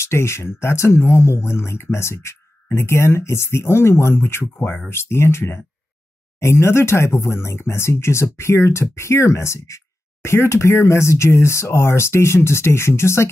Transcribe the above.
Station. That's a normal Winlink message. And again, it's the only one which requires the internet. Another type of Winlink message is a peer-to-peer message. Peer-to-peer messages are station to station, just like